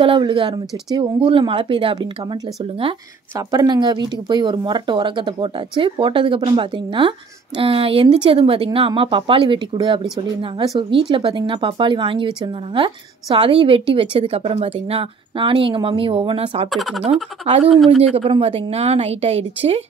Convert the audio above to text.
விழுக ஆரம்பிச்சிருச்சு. உங்கள் ஊரில் மழை பெய்யுதா அப்படின்னு கமெண்ட்டில் சொல்லுங்கள். ஸோ அப்புறம் நாங்கள் வீட்டுக்கு போய் ஒரு முரட்டை உறக்கத்தை போட்டாச்சு. போட்டதுக்கப்புறம் பார்த்தீங்கன்னா எந்திரிச்சதும் பார்த்தீங்கன்னா அம்மா பப்பாளி வெட்டி கொடு அப்படி சொல்லியிருந்தாங்க. ஸோ வீட்டில் பார்த்தீங்கன்னா பப்பாளி வாங்கி வச்சுருந்தோம் நாங்கள். ஸோ அதையும் வெட்டி வச்சதுக்கப்புறம் பார்த்தீங்கன்னா நானும் எங்கள் மம்மி ஒவ்வொன்றா சாப்பிட்டுட்டு இருந்தோம். அதுவும் முடிஞ்சதுக்கப்புறம் பார்த்தீங்கன்னா நைட் ஆயிடுச்சு.